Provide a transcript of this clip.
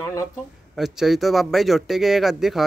तो। अच्छा जी, तो बाबा जी झोटे के एक आध दिखा।